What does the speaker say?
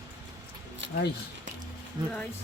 Ay. Guys.